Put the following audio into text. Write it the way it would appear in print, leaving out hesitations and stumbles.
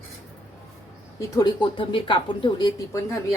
ही थोडी कोथिंबीर कापून ठेवली आहे, ती पण घालूया.